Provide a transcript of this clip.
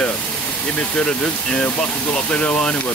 Yemek söyledik. Baktı dolapta revani var.